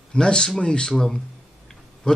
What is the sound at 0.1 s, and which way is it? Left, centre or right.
Speech, left.